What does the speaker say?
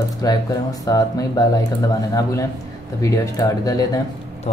Subscribe करें और साथ में ही बेल आइकन दबाना ना भूलें। तो वीडियो स्टार्ट कर लेते हैं। तो।